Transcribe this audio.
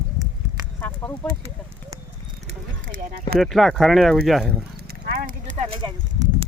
સાફ કરવું પડે છે તો વીક થઈ જાય ના. કેટલા ખરણિયા ઉજ્યા છે. કારણ કીધું તાર લઈ જાજો.